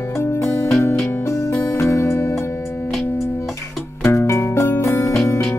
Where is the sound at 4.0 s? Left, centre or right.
Left.